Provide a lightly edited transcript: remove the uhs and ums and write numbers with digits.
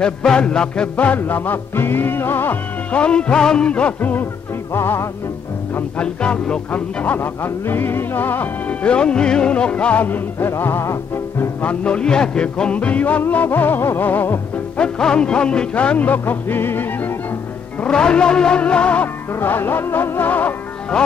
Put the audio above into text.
Che bella, che bella mattina, cantando tutti van. Canta il gallo, canta la gallina, e ognuno canterà. Vanno lieti e con brio al lavoro, e cantan dicendo così. Tra la la la, tra la la la.